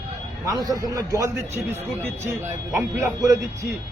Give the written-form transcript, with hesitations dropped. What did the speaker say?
মানুষের সামনে জল দিচ্ছি, বিস্কুট দিচ্ছি, form fill up করে দিচ্ছি।